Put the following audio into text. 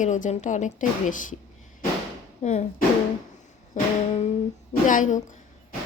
ওজনটা অনেকটাই বেশি। হ্যাঁ, তো যাই হোক।